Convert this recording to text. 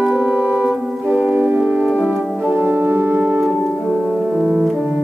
(no speech)